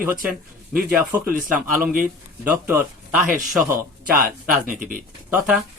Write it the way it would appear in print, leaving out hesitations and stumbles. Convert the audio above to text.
হচ্ছেন মির্জা ফখরুল ইসলাম আলমগীর, ডক্টর তাহের সহ 4 রাজনীতিবিদ তথা।